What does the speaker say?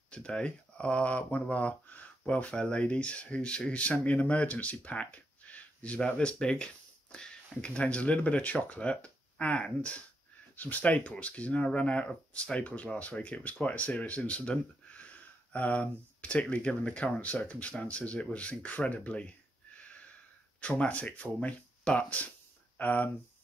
Today, one of our welfare ladies who sent me an emergency pack. It's about this big and contains a little bit of chocolate and some staples, because you know I ran out of staples last week. It was quite a serious incident, particularly given the current circumstances. It was incredibly traumatic for me, but